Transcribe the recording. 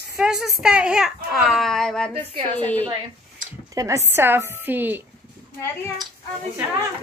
Fødselsdag her. Ej, hvor er den Det skal jeg også have fin. billeder af. Den er så fin. Nadia og Michelle.